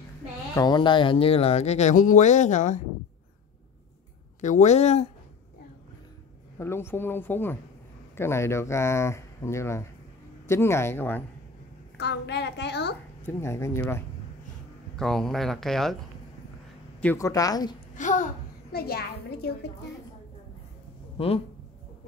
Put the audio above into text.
Còn bên đây hình như là cái cây húng quế sao á. Cây quế á. Nó lúng phúng lúng phúng này. Cái này được hình như là 9 ngày các bạn. Còn đây là cây ớt. 9 ngày có nhiêu đây. Còn đây là cây ớt chưa có trái. Nó dài mà nó chưa có trái. Ừ.